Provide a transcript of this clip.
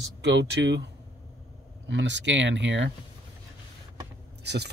Go to, I'm going to scan here. It says